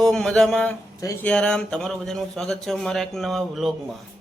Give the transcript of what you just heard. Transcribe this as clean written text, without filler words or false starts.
મજામાં? જય સિયારામ. તમારું બધાનું સ્વાગત છે મારા એક નવા વ્લોગમાં.